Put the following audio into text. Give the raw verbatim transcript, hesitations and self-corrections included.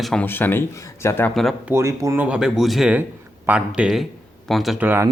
সমস্যা নেই, যাতে আপনারা পরিপূর্ণভাবে বুঝে পার ডে পঞ্চাশ ডলার।